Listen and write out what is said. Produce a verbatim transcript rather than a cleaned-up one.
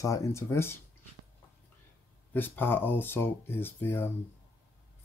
Into this. This part also is the um,